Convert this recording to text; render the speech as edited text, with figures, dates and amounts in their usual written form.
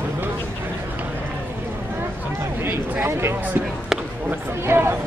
Cupcakes.